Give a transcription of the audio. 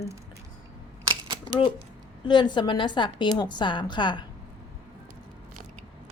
เลื่อนสมณศักดิ์ปี 63 ค่ะ